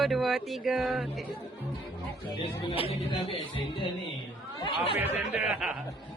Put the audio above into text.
Dua, tiga. Dia sebenarnya kita ambil attendance ni. Ambil attendance.